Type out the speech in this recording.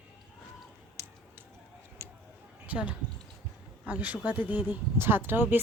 চলো আগে শুকাতে দিয়ে দিই। ছাদটাও বেশ।